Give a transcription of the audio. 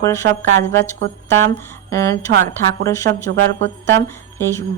করে সব কাজ বাজ করতাম, ঠাকুরের সব জোগাড় করতাম। এই।